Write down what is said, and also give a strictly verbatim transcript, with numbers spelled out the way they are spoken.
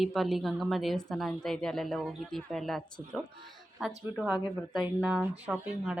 ದೀಪ ಅಲ್ಲಿ ಗಂಗಮ್ಮ ದೇವಸ್ಥಾನ ಅಂತ ಇದೆ, ಅಲ್ಲೆಲ್ಲ ಹೋಗಿ ದೀಪ ಎಲ್ಲ ಹಚ್ಚಿದ್ರು. ಹಚ್ಬಿಟ್ಟು ಹಾಗೆ ಬರ್ತಾ ಇನ್ನು ಶಾಪಿಂಗ್.